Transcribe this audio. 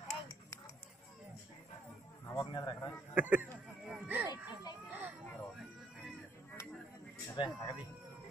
నవ్వకం కదరా ఎక్కడ? అదే అగది.